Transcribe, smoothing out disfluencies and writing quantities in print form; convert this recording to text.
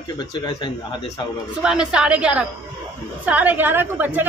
के बच्चे का ऐसा हादसा होगा? सुबह में 11:30 को बच्चे का।